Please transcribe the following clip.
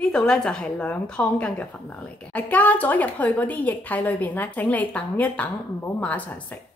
呢度咧就係2湯羹嘅份量嚟嘅。加咗入去嗰啲液體裏邊咧，請你等一等，唔好馬上食。